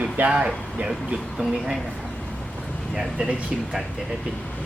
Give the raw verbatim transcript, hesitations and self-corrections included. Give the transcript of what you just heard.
หยุดได้ เดี๋ยวหยุดตรงนี้ให้นะครับ เดี๋ยวจะได้ชิมกันจะได้เป็น